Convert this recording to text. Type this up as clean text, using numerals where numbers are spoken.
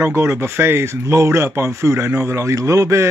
Don't go to buffets and load up on food. I know that I'll eat a little bit.